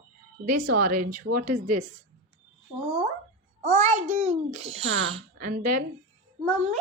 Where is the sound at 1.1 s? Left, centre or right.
Right.